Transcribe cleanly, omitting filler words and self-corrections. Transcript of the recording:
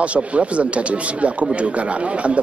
House of Representatives, Yakubu Dogara, and the